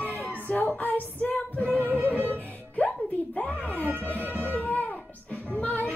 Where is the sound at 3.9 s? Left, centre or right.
Right.